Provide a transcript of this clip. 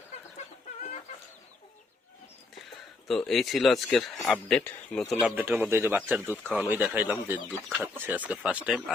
তো এই ছিল আজকের আপডেট। নতুন আপডেটের মধ্যে এই যে বাচ্চার দুধ খাওয়ানোই দেখাইলাম যে দুধ খাচ্ছে আজকে ফার্স্ট টাইম।